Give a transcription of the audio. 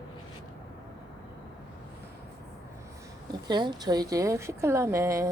이렇게 저희 집 시클라멘.